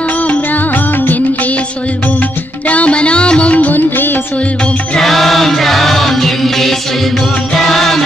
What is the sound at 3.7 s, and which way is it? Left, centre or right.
Music, left.